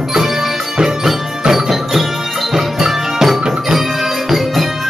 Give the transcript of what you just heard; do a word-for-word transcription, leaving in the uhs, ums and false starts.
(no speech)